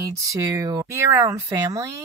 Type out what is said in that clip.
To be around family.